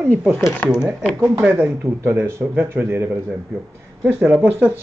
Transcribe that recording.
Ogni postazione è completa in tutto. Adesso vi faccio vedere, per esempio, questa è la postazione.